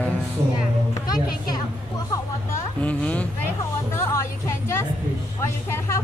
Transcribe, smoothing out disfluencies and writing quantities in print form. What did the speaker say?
Yeah. You can get put hot water, very hot water, or you can half.